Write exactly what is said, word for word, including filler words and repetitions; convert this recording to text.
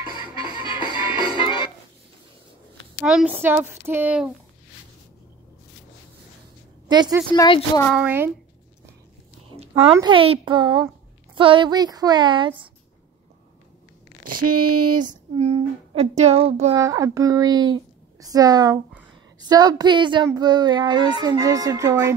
I'm self too. This is my drawing on paper for the request. Cheese, adobo, a brie. So, so peace and brie. I listen to this drawing.